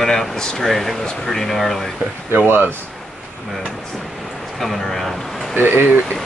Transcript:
Out the straight, it was pretty gnarly. It was. But it's coming around.